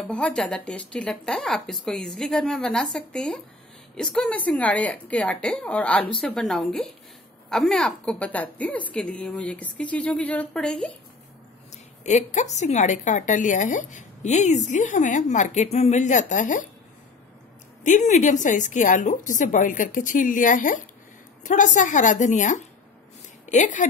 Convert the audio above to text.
बहुत ज़्यादा टेस्टी लगता है। आप इसको इजीली घर में बना सकते हैं। इसको मैं सिंगाड़े के आटे और आलू से बनाऊंगी। अब मैं आपको बताती हूँ इसके लिए मुझे किसकी चीज़ों की जरूरत पड़ेगी। 1 कप सिंगाड़े का आटा लिया है, ये इजीली हमें मार्केट में मिल जाता है। 3 मीडियम साइज के आलू जिसे बॉईल करके छील लिया है, थोड़ा सा हरा धनिया, एक हरी।